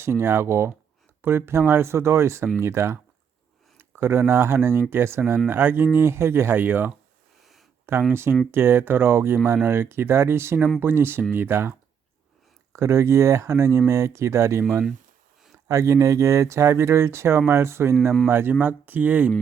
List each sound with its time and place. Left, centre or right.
0.0 s speech: right
1.2 s speech: right
3.8 s speech: right
6.6 s speech: right
7.9 s speech: right
12.7 s speech: right
15.6 s speech: right
18.3 s speech: right
18.6 s speech: right